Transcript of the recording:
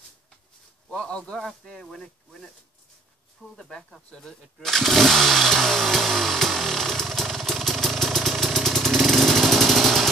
Well, I'll go up there when it pull the back up so that it grips.